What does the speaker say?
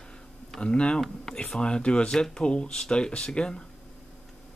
And now if I do a zpool status again,